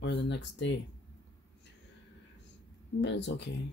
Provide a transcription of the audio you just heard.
Or the next day. But it's okay.